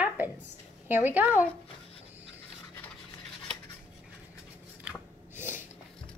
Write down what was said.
Happens. Here we go.